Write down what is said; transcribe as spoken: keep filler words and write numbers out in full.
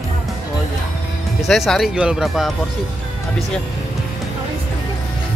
Oh iya. Biasanya sehari jual berapa porsi habisnya? Paling sedikit.